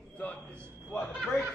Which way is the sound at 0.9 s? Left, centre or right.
Left.